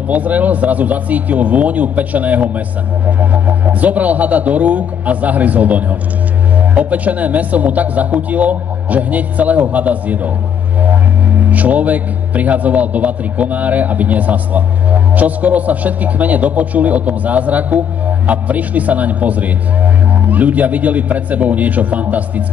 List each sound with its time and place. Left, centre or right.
0.1 s speech: right